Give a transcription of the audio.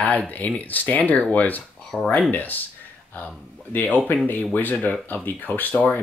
Standard was horrendous. They opened a Wizard of the Coast store in